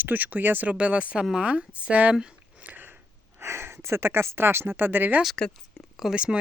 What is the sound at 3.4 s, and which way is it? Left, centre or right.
Speech, right.